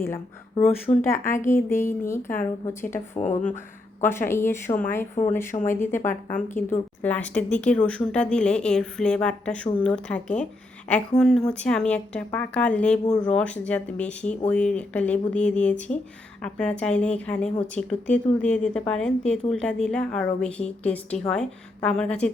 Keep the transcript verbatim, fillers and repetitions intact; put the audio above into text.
দিলাম। রসুনটা আগে দেইনি, কারণ হচ্ছে এটা কষা ইয়ের সময়, ফোড়নের সময় দিতে পারতাম, কিন্তু লাস্টের দিকে রসুনটা দিলে এর ফ্লেভারটা সুন্দর থাকে। এখন হচ্ছে আমি একটা পাকা লেবুর রস যাতে বেশি, ওই একটা লেবু দিয়ে দিয়েছি। আপনারা চাইলে এখানে হচ্ছে একটু তেঁতুল দিয়ে দিতে পারেন, তেঁতুলটা দিলে আরও বেশি টেস্টি হয়। তো আমার কাছে।